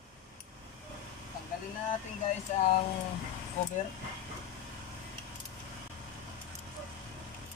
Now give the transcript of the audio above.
Tanggalin na natin guys ang cover.